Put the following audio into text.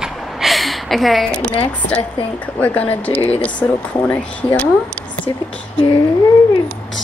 Okay, next I think we're gonna do this little corner here. Super cute.